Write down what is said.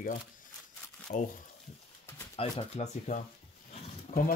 Auch alter Klassiker. Kommen wir